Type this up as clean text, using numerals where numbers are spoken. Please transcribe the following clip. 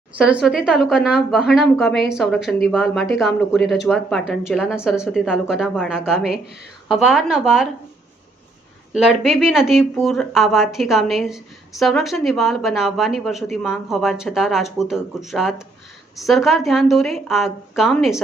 સરસ્વતી તાલુકાના વહાણા મુકામે સંરક્ષણ દિવાલ માટે ગામ લોકોની રજૂઆત. પાટણ જિલ્લાના સરસ્વતી તાલુકાના વહાણા ગામે અવારનવાર લડબીબી નદી પૂર આવવાથી ગામને સંરક્ષણ દિવાલ બનાવવાની વર્ષોથી માંગ હોવા છતાં રાજપૂત ગુજરાત સરકાર ધ્યાન દોરે આ ગામને.